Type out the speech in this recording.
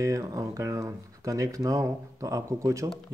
Connect ना हो तो आपको कुछ।